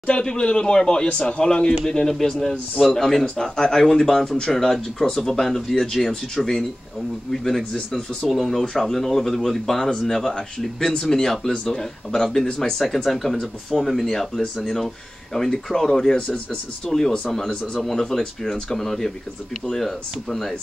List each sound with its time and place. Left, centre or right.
0.0 s speech: left; by 20.5 s centre